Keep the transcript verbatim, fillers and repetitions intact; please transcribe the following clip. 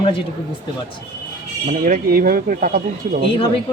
আমরা যেটুকু বুঝতে পারছি। মানে এরা কি এইভাবে করে টাকা তুলছিল? এইভাবেই।